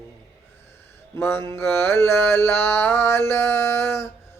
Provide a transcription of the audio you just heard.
મંગલ લાલ.